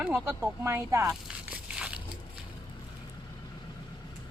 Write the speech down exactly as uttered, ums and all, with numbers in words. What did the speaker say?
มันหัวก็ตกไหมจ้ะ